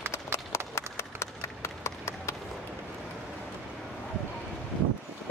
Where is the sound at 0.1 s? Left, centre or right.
Left.